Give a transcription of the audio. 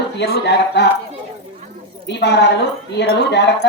చీరలు జాగ్రత్త. దీపారాధనలు చీరలు జాగ్రత్త.